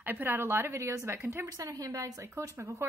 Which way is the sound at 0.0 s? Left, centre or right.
Right.